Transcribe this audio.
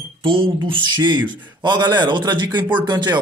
Todos cheios. Ó, galera, outra dica importante aí, ó.